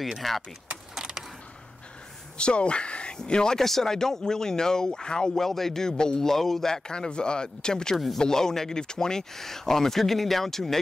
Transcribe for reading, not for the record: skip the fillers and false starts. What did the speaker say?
And happy. So, you know, like I said, I don't really know how well they do below that kind of temperature, below -20. If you're getting down to